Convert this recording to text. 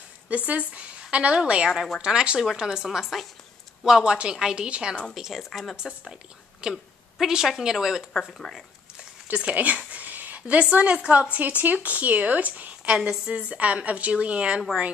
This is another layout I worked on. I actually worked on this one last night while watching ID channel because I'm obsessed with ID. Pretty sure I can get away with the perfect murder. Just kidding. This one is called Too Too Cute, and this is of Julianne wearing